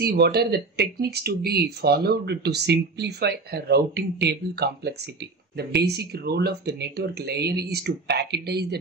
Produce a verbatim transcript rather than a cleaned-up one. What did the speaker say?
See what are the techniques to be followed to simplify a routing table complexity. The basic role of the network layer is to packetize the